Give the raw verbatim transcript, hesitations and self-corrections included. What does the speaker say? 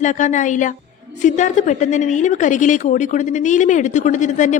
മനസ്സിലാക്കാനായില്ല. സിദ്ധാർത്ഥ് പെട്ടെന്ന് തന്നെ നീലിമക്കരികിലേക്ക് ഓടിക്കൊണ്ടു നീലിമ എടുത്തുകൊണ്ട് തന്നെ തന്റെ.